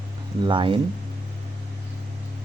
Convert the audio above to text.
Line.